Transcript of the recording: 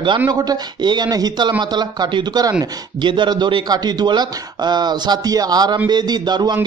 ගන්නකොට ඒ ගැන හිතලා මතලා කටයුතු කරන්න. ගෙදර දොරේ කටයුතු වලත් සතිය ආරම්භයේදී දරුවන්ගේ